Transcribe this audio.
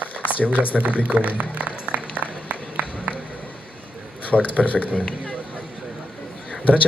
Ste úžasné publikum. Fakt perfektné. Bratia.